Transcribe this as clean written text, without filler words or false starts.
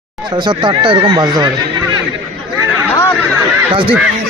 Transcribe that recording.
7:30 8টা এরকম বাজতে পারে। রাজদীপ।